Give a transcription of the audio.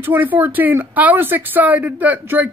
2014, I was excited that Drake